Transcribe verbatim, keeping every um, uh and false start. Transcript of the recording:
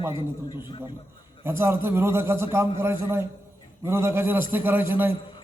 माझं नेतृत्व स्वीकारलं. याचा अर्थ विरोधकाचं काम करायचं नाही, विरोधकाचे रस्ते करायचे नाहीत.